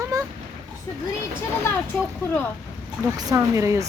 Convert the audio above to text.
Şu gri çalılar çok kuru. 90 lira yazıyor.